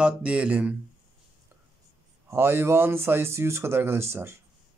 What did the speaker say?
Kat diyelim. Hayvan sayısı 100 kat arkadaşlar.